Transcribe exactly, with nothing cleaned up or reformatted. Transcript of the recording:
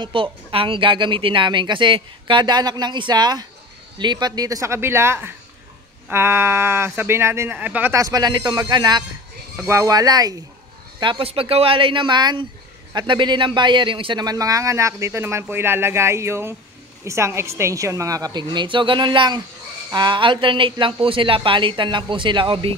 Po ang gagamitin namin kasi kada anak ng isa, lipat dito sa kabila. Ah, sabihin natin, ay, pagkatapos pala nito mag-anak, magwawalay. Tapos pagkawalay naman at nabili ng buyer, yung isa naman manganganak, dito naman po ilalagay yung isang extension, mga kapigmate. So ganun lang, uh, alternate lang po sila, palitan lang po sila o.